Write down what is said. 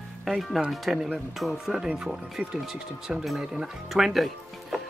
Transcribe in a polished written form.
8, 9, 10, 11, 12, 13, 14, 15, 16, 17, 18, 19, 20.